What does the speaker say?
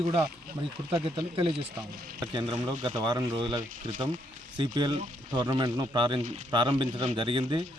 కూడా మరి కృతజ్ఞతలు తెలియజేస్తాము. కేంద్రంలో గత వారం రోజుల క్రితం సిపిఎల్ టోర్నమెంట్ను ప్రారంభించడం జరిగింది.